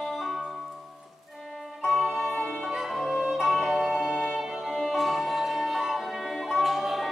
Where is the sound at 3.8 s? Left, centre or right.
Centre.